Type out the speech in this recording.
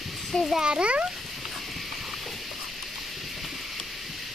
Severim.